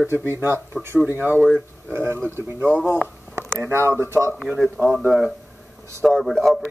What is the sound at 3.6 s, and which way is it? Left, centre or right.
Speech, right.